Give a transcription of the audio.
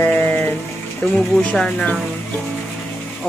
Then, tumubo siya ng